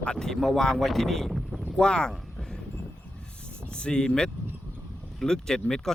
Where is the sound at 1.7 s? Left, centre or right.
Centre.